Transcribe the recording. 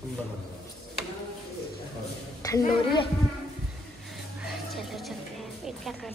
ठंड हो रही है, चलो चलते हैं फिर क्या कर।